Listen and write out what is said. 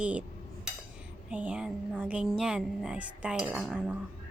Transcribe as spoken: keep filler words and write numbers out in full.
Ayan, mga ganyan na style ang ano.